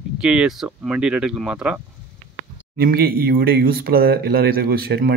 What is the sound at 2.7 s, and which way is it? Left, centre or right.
Speech, right.